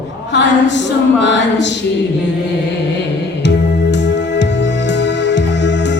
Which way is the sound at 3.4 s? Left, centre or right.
Left.